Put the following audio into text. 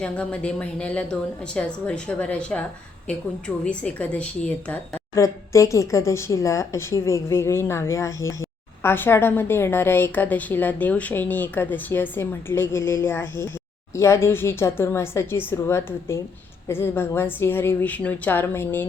पंचांगामध्ये महिन्याला दोन अशाच वर्षभराच्या एकूण 24 एकादशी येतात. प्रत्येक एकादशीला अशी वेगवेगळी नावे आहेत. आषाढामध्ये येणाऱ्या एकादशीला देवशयनी एकादशी असे म्हटले गेलेले आहे. या दिवशी चातुर्मासाची सुरुवात होते. तसेच भगवान श्रीहरी विष्णू 4 महिने.